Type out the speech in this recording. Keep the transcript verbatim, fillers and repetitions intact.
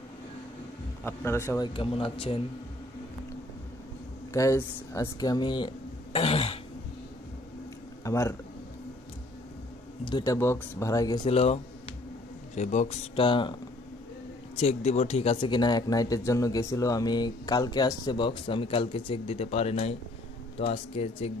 আপনারা সবাই কেমন আছেন গাইস? আজকে আমি আমার দুইটা বক্স ভাড়া গেছিল, সেই বক্সটা চেক দিব ঠিক আছে কিনা। এক নাইটের জন্য গেছিল, আমি কালকে আসছে বক্স, আমি কালকে চেক দিতে পারি নাই, তো আজকে চেক।